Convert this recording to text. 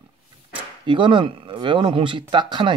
이거는 외우는 공식이 딱 하나.